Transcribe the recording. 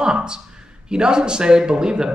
He doesn't say believe them.